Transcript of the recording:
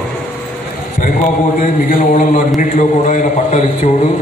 సరిపోకపోతే మిగిలిన ఊళ్ళల్లో అన్నింటిలో కూడా ఆయన పట్టాలు ఇచ్చేవాడు.